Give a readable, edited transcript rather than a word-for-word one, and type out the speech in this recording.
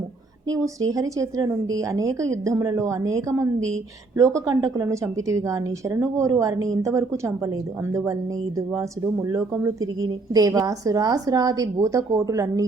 నీవు శ్రీహరి చేతుల నుండి అనేక యుద్ధములలో అనేక మంది లోకకంటకులను చంపితివి గాని శరణుగోరు వారిని ఇంతవరకు చంపలేదు. అందువలనే ఈ దుర్వాసుడు ముల్లోకములు తిరిగి దేవా సురాసురాది భూతకోటులన్నీ.